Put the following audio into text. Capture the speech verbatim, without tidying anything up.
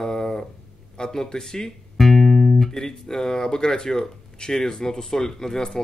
От ноты си, перейти, обыграть ее через ноту соль на двенадцатом.